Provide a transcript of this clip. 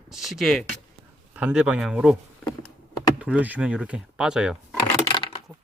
시계 반대 방향으로 돌려주시면 이렇게 빠져요.